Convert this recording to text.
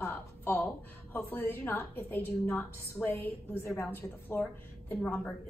fall. Hopefully they do not. If they do not sway, lose their balance or hit the floor, then Romberg